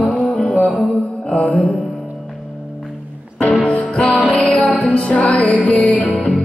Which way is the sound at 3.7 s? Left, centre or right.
Left.